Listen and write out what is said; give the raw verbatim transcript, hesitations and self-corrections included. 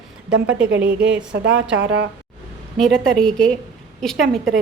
ದಂಪತಿಗಳಿಗೆ, ಸದಾಚಾರ ನಿರತರಿಗೆ, ಇಷ್ಟಮಿತ್ರರಿಗೆ.